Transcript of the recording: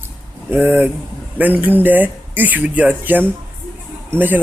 Ben günde 3 video atacağım. Mesela.